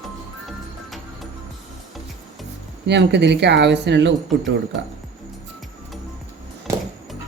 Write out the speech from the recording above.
ഇനി നമുക്കിതിലേക്ക് ആവശ്യത്തിനുള്ള ഉപ്പിട്ട് കൊടുക്കാം.